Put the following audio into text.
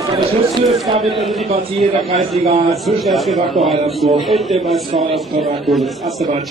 Der Schlusspfiff, damit endet die Partie in der Kreisliga zwischen der SG Wacker Heidersdorf und dem SV Erzbürger Koblenz erste Mannschaft.